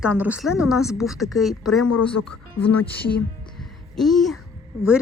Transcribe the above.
Стан рослин у нас був такий приморозок вночі. І